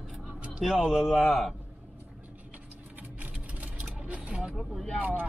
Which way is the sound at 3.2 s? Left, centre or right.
Right.